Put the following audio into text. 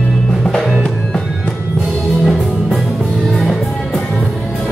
(no speech)